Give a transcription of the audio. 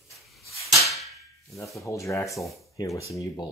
And that's what holds your axle here with some U-bolts.